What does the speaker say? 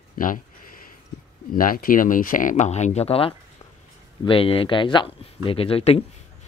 Đấy. Đấy thì là mình sẽ bảo hành cho các bác về cái giọng, về cái giới tính.